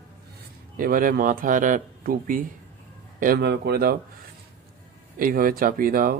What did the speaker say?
এবারে মাথার টুপি এরমভাবে করে দাও, এইভাবে চাপিয়ে দাও।